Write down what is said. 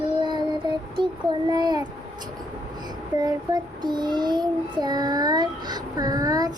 একটি কোনায় যাচ্ছে। তারপর 3, 4, 5।